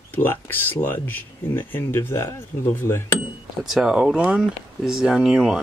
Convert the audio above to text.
Black sludge in the end of that. Lovely. That's our old one. This is our new one.